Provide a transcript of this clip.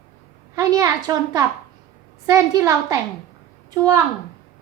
ให้เนี่ยชนกับ เส้นที่เราแต่งช่วง